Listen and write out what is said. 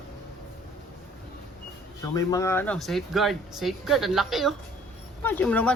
So may mga ano, safeguard. Safeguard, ang laki oh. Imagine mo naman.